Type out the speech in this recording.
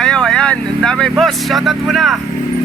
Ayan, ang dami. Boss, shoutout mo na.